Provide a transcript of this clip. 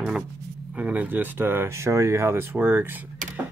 I'm gonna just show you how this works.